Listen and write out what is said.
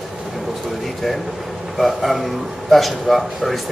And go through the detail. But I'm passionate about early